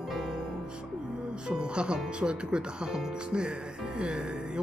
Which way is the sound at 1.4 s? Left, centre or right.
Right.